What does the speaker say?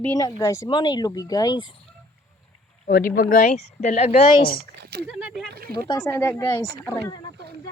Bina guys, mao na ilubi guys. O di ba guys? Dala guys. Butang sa da guys. Aray.